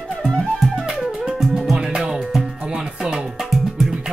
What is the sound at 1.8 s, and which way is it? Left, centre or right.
Music, centre.